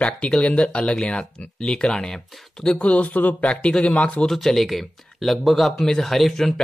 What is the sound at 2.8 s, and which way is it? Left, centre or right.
Speech, left.